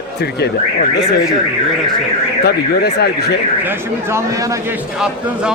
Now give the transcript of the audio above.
Türkiye'de. Onu da söyleyeyim. Yöresel. Tabii yöresel bir şey. Sen şimdi canlı yana geç attığın zaman.